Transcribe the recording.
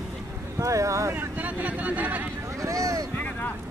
हाँ यार।